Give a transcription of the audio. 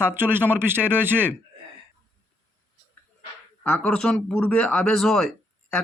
47 নম্বর পৃষ্ঠায় রয়েছে। আকর্ষণ পূর্বে আবেশ হয়।